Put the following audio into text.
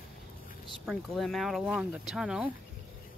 Sprinkle them out along the tunnel.